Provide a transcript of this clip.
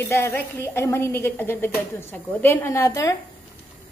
Directly ay maninigas agad-agad yung sago. Then another.